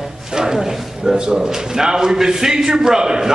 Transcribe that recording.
Sorry. That's all right. Now we beseech you, brothers.